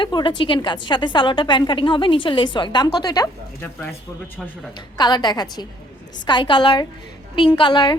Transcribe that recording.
পুরোটা চিকেন কাজ, সাথে সালোয়ারটা প্যান্ট কাটিং হবে, নিচে লেস ওয়ার্ক। দাম কত এটা? এটা প্রাইস পড়বে 600 টাকা। কালার দেখাচ্ছি, sky colour, pink colour.